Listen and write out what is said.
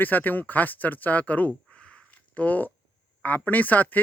સાથે હું ખાસ ચર્ચા કરું તો આપણી સાથે.